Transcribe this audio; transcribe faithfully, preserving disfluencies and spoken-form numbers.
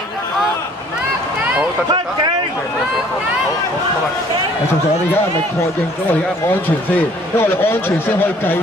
好，得得得，好，好，拜拜。其實我哋而家係咪確認咗我哋而家安全先？因為我哋安全先可以繼。